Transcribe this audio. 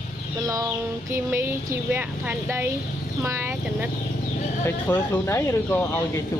ប្រឡងគីមីជីវៈផែនដីខ្មែរគណិត ហើយធ្វើខ្លួនឯងឬក៏ឲ្យគេជួយ?